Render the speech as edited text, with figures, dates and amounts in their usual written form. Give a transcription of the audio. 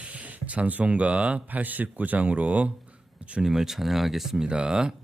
찬송가 89장으로 주님을 찬양하겠습니다.